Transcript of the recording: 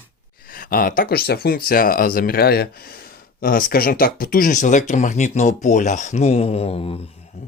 А також ця функція заміряє, скажімо так, потужність електромагнітного поля. Ну,